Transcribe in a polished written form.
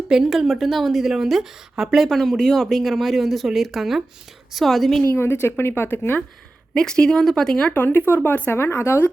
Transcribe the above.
பெண்கள் மட்டும்தான் வந்து இதில் வந்து அப்ளை பண்ண முடியும் அப்படிங்கிற மாதிரி வந்து சொல்லியிருக்காங்க. ஸோ அதுவுமே நீங்கள் வந்து செக் பண்ணி பார்த்துக்குங்க. நெக்ஸ்ட் இது வந்து பார்த்தீங்கன்னா 24/7, அதாவது.